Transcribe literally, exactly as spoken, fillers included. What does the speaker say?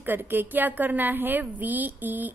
करके क्या करना है, वी ई।